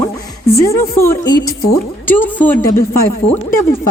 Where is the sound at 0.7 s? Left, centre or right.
Centre.